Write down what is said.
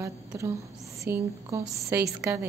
4, 5, 6 cadenas.